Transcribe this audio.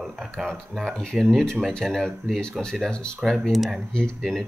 account. Now, if you're new to my channel, please consider subscribing and hit the